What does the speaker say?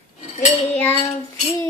We are.